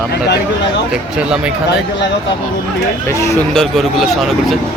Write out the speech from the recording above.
আমরা দেখছিলাম এখানে বেশ সুন্দর গরুগুলো সংগ্রহ করছে।